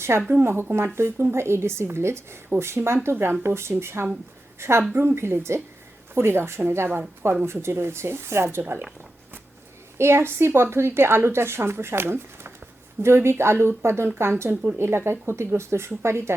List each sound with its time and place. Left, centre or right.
0.3 s a woman's voice: right
10.0 s a woman's voice: right
14.5 s speech: centre
14.8 s a woman's voice: right